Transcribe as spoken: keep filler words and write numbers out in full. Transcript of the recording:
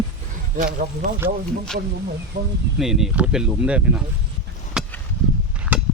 เนี่ยครับพี่น้องเดี๋ยวอยู่มันคนหลุมผมคน นี่นี่ขุดเป็นหลุมเด้อพี่น้อง